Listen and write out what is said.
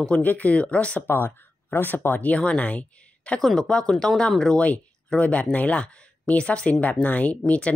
ของคุณก็คือรถสปอร์ต รถสปอร์ตยี่ห้อไหน ถ้าคุณบอกว่าคุณต้องร่ำรวย รวยแบบไหนล่ะ มีทรัพย์สินแบบไหน มีจำ